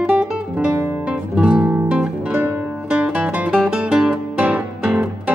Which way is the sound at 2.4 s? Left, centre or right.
Right.